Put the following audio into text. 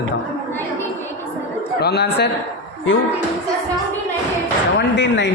Wrong answer. You? 17.